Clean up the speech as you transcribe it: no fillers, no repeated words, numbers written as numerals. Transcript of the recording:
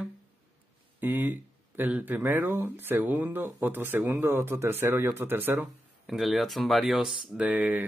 Y el primero, segundo, otro segundo, otro tercero y otro tercero. En realidad son varios de.